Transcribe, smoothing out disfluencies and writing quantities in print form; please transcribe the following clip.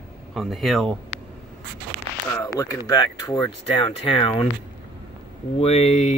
On the hill, looking back towards downtown, way